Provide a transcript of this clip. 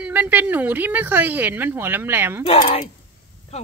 มันเป็นหนูที่ไม่เคยเห็นมันหัวแหลมๆ